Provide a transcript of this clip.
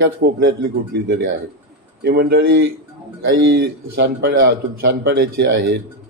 एकाच कोपऱ्यातली कुठली तरी आहे. ही मंडळी काही सानपाड्याची आहेत.